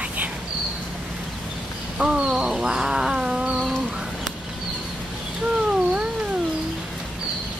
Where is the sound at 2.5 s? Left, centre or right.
Centre.